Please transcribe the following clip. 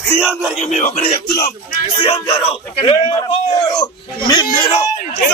CM గారికి మేము ఒకటే చెప్తున్నాం, సీఎం గారు మీరు.